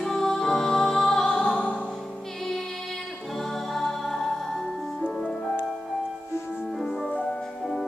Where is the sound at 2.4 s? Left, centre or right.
Centre.